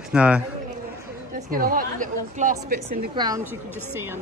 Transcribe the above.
No. That's good. I like the little glass bits in the ground you can just see.